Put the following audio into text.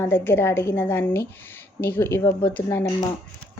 దగ్గర అడిగిన దాన్ని నీకు ఇవ్వబోతున్నానమ్మా.